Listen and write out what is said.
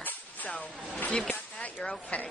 So if you've got that, you're okay.